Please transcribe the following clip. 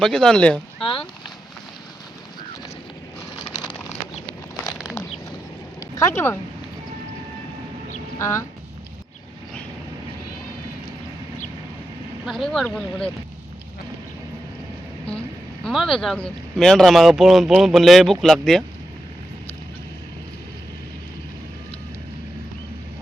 बाकीच आणले. हा, खा की मग. हा, भारी गोड गुणगुण आहेत. मग येतो अगदी. मेंढरा मागं पळून पळून पण लय भूक लागते.